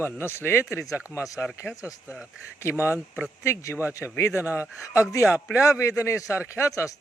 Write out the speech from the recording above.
नसले तरी जखमा सारख्याच असतात. किमान प्रत्येक जीवाच्या वेदना अगदी आपल्या वेदनेसारख्याच असतात.